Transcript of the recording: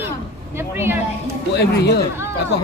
Every year. Oh, every year. Apa?